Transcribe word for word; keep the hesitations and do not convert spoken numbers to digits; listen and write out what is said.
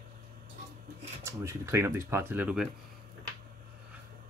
I'm just gonna clean up these pads a little bit.